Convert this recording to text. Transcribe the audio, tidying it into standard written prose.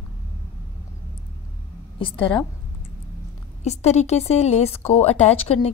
इस तरह। इस तरीके से लेस को अटैच करने।